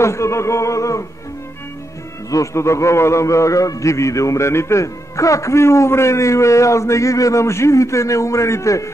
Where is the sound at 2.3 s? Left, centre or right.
Left.